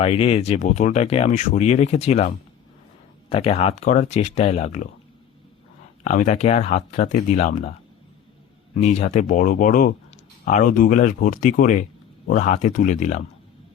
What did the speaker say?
বাইরে যে বোতলটাকে আমি সরিয়ে রেখেছিলাম তাকে হাত করার চেষ্টায় লাগলো। আমি তাকে আর হাতড়াতে দিলাম না। নিজ হাতে বড় বড় আরও 2 গ্লাস ভর্তি করে ওর হাতে তুলে দিলাম।